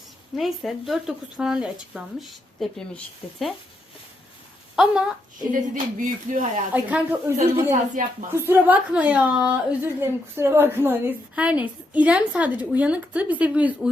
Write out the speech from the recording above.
Neyse, 4.9 falan diye açıklanmış depremin şiddeti. Ama Şiddeti değil, büyüklüğü hayatım. Ay kanka, özür dilerim. Tanım hatası yapma. Kusura bakma ya. Özür dilerim, kusura bakma. Neyse. Her neyse. İrem sadece uyanıktı. Biz hepimiz